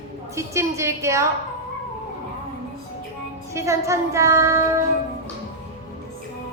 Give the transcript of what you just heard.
뒷짐 지을게요. 시선 천장.